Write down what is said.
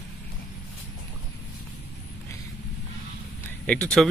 একটু ছবি।